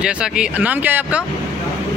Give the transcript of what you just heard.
जैसा कि नाम क्या है आपका?